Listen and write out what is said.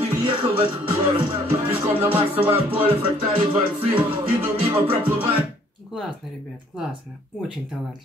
Переехал в этот город. Пешком на Марсовое поле, фрактали дворцы. Иду мимо, проплываю. Классно, ребят, классно. Очень талантливо.